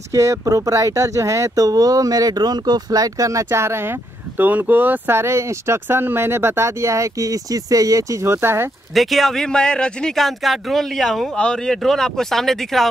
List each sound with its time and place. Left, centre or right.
0.1 s speech: right
8.9 s speech: centre